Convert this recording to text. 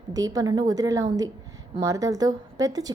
దీప నన్ను వదిలేలా ఉంది. మరదలతో పెద్ద.